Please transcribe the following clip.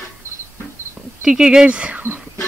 ठीक है गाइस।